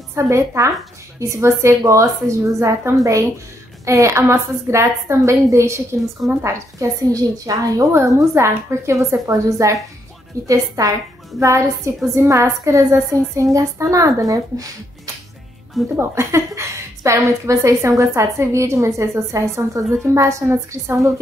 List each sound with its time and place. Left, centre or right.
0.1 s a woman's voice: right
6.4 s a woman's voice: right
7.9 s a woman's voice: right
11.3 s a woman's voice: right
16.0 s a woman's voice: right